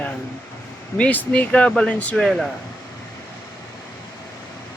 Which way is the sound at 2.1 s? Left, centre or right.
Centre.